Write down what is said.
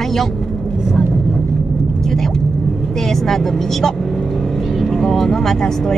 3、4。9だよ。で、その後右5。右5のまたストレ。